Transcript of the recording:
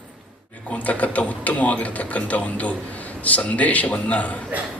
ಬೇಕು ಅಂತಕ್ಕಂಥ ಉತ್ತಮವಾಗಿರತಕ್ಕಂಥ ಒಂದು ಸಂದೇಶವನ್ನು.